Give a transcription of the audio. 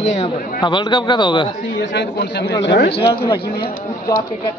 हाँ, world cup का तो होगा। ये शायद कौन से?